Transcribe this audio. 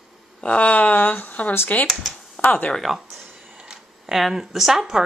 How about escape? Oh, there we go. And the sad part